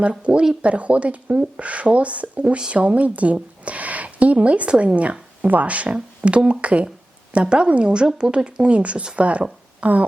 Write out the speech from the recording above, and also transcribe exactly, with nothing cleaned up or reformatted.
Меркурій переходить у шос, у сьомий дім. І мислення ваше, думки, направлені вже будуть у іншу сферу.